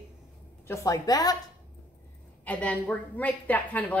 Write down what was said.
Just like that. And then we're make that kind of